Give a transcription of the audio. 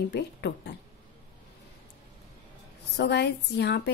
पे total. So guys यहाँ पे।